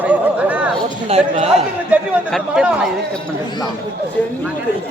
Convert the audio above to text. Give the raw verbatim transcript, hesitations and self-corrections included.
ஓட்டுண்டா இப்ப. ஜன்னி வந்து கட்டே பண்ண எதுக்கு கட் பண்ணுறதுலாம்?